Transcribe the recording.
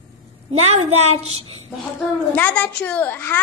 Now that you have.